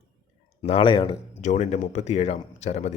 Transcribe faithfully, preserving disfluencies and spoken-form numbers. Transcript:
നാളെയാണ് ജോണിന്റെ മുപ്പത്തിയേഴാം ചരമദിനം.